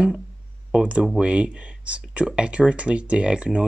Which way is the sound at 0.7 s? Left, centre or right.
Right.